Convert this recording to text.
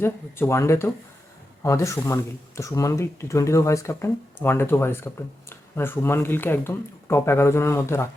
হচ্ছে ওয়ান ডেতেও আমাদের শুভমান গিল। তো Shubman Gill টি20তেও vice captain, one ডেতেও vice captain. মানে শুভমান গিলকে একদম টপ 11 জনের মধ্যে রাখতে।